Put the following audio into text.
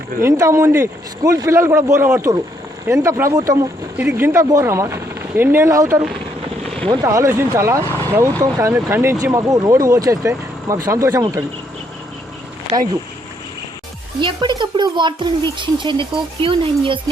ఇంతమంది స్కూల్ పిల్లలు కూడా బోర్ల పడుతుర్రు. ఎంత ప్రభుత్వము ఇది? గింత ఘోరమా? ఎన్నేళ్ళు అవుతారు? కొంత ఆలోచించాలా ప్రభుత్వం. ఖండించి మాకు రోడ్డు పోసేస్తే మాకు సంతోషం ఉంటుంది. Thank you. ఎప్పటికప్పుడు వార్తలను వీక్షించేందుకు Q9 news.